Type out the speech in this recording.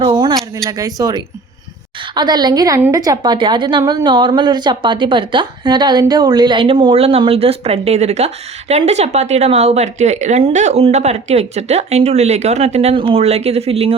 On ആയിരുന്നില്ല guys, sorry. അതല്ലെങ്കിൽ 2 ചപ്പാത്തി, ആദ്യം നമ്മൾ നോർമൽ ഒരു ചപ്പാത്തി പരത്തുക. എന്നിട്ട് അതിന്റെ ഉള്ളിൽ അതിന്റെ മുകളിൽ നമ്മളിത് സ്പ്രെഡ് ചെയ്തെടുക്കുക. 2 ചപ്പാത്തിയുടെ മാവ് പരത്തി, 2 ഉണ്ട പരത്തി വെച്ചിട്ട് അതിന്റെ ഉള്ളിലേക്ക് ഒരെണ്ണത്തിന്റെ മുകളിലേക്ക് ഇത് ഫില്ലിങ്.